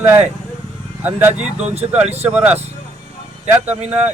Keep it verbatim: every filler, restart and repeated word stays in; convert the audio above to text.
आहे अंदाजी दोनशे ते अडीचशे बरास. त्यात आम्ही ना.